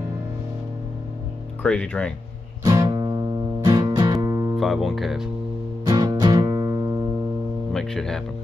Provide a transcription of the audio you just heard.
Crazy Train. 5-1 Kev. Make shit happen.